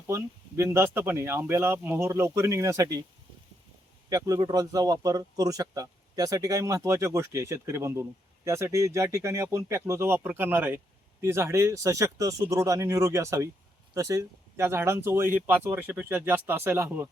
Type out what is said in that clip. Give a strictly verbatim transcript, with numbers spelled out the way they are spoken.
आपण बिनधास्तपणे आंब्याला मोहर लवकर निघण्यासाठी पॅक्लोबिट्रॉलचा वापर करू शकता. त्यासाठी काही महत्त्वाच्या गोष्टी आहे शेतकरी बंधूंनो. त्यासाठी ज्या ठिकाणी आपण पॅक्लोचा वापर करणार आहे ती झाडे सशक्त, सुदृढ आणि निरोगी असावी. तसेच त्या झाडांचं वय हे पाच वर्षापेक्षा जास्त असायला हवं.